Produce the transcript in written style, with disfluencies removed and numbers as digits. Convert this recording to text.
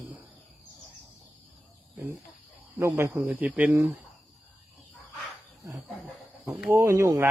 ลงไปพุ้นก็สิเป็น โอ้ ยุงหลาย